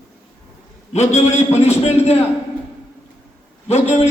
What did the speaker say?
योग्य वेळी पनिशमेंट द्या, योग्य वेळी.